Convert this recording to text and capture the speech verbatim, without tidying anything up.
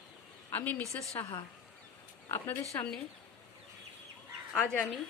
আমি মিসেস সাহা, আপনাদের সামনে আজ আমি।